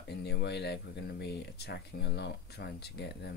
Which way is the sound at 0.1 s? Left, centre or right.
Left.